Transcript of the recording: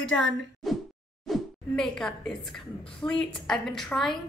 Done. Makeup is complete. I've been trying